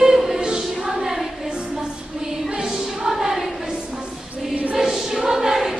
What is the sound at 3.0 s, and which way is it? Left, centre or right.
Choir, centre.